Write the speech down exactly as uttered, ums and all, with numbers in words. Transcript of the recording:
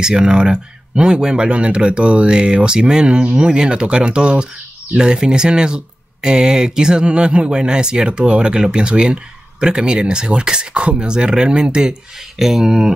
Ahora, muy buen balón dentro de todo de Osimhen, muy bien la tocaron todos. La definición es, eh, quizás no es muy buena, es cierto, ahora que lo pienso bien, pero es que miren ese gol que se come, o sea, realmente en,